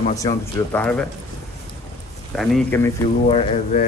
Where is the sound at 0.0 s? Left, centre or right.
Centre.